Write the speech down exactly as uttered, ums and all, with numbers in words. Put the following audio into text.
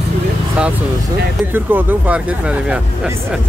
Samsunlusun. Evet. Türk olduğumu fark etmedim ya.